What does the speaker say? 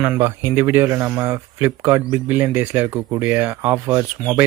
நண்பா, இந்த வீடியோவில் நம்ம Flipkart big billion டேஸில் இருக்கக்கூடிய ஆஃபர்ஸ், மொபைல்.